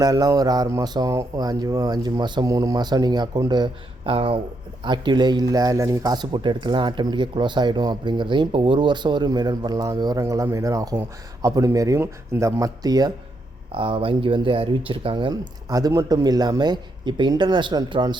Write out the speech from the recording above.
முன்னெல்லாம் ஒரு 6 மாதம், 5 மாதம், 3 மாதம் நீங்கள் அக்கௌண்ட்டு ஆக்டிவ்லேயே இல்லை, இல்லை நீங்கள் காசு போட்டு எடுக்கலாம், ஆட்டோமேட்டிக்காக க்ளோஸ் ஆகிடும் அப்படிங்கிறதையும் இப்போ ஒரு வருஷம் வரையும் மெயின்டைன் பண்ணலாம், விவரங்கள்லாம் மெயின்டைன் ஆகும் அப்படி மாரியும் இந்த மத்திய வங்கி வந்து அறிவிச்சிருக்காங்க. அது மட்டும் இல்லாமல் இப்போ இன்டர்நேஷ்னல்.